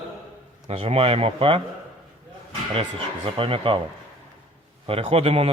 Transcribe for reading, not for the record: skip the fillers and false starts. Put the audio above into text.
Нажимаємо P. Рисочки, запам'ятали. Переходимо на